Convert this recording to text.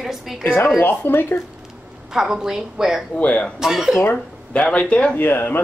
Speakers. Is that a waffle maker? Probably. Where? Where? On the floor? That right there? Yeah. Am I